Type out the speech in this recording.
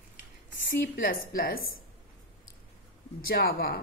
C++, Java.